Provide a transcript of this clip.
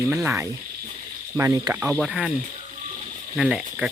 มันหลาย บาดนี้ก็เอาบ่ทัน นั่นแหละก็